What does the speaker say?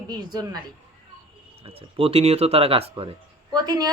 20 জন নারী। আচ্ছা, প্রতিনিয়ত তারা কাজ করে? প্রতিনিয়ত।